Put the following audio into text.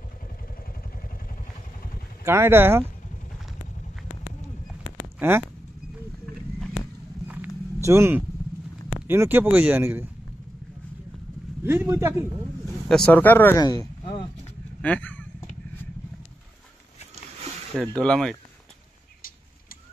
କାଣା ଏଇଟା, ହଁ? ହେଁ? ଚୁନ୍। ଇନୁ କିଏ ପକେଇଛେ ଆନିକରି? ଏ ସରକାରର କାଏଁ? ହଁ। ହେଁ? ସେ ଡୋଲାମାଇଟ୍।